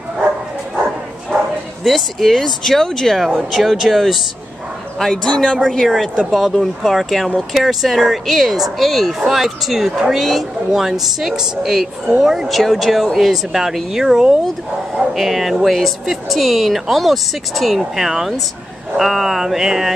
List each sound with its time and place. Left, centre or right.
1.9 s speech: centre
5.1 s speech: centre
18.9 s mantra: centre